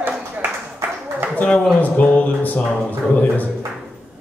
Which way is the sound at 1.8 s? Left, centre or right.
Left.